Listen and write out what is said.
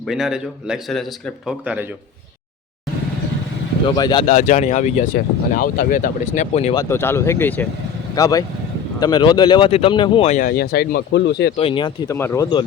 બન્યા રહેજો, like, share, subscribe ઠોકતા રહેજો. જો ભાઈ, દાદા અજાણી આવી ગયા છે અને આવતા વેત આપણે સ્નેપોની વાતો ચાલુ થઈ ગઈ છે. કા ભાઈ, તમે રોદો લેવાથી તમને શું અહીંયા સાઈડમાં ખુલ્લું છે તોય ત્યાંથી તમારે રોદો.